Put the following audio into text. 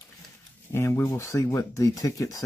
And we will see what the ticket